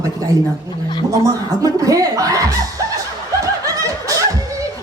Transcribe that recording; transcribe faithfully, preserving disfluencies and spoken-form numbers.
ไปไกลเลยนะมึงเอามาหากู พี่